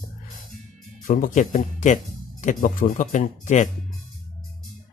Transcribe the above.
0บวก7เป็น7 7บวก0ก็เป็น7